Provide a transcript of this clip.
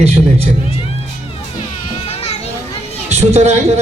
শুনেছেন। সুতরাং।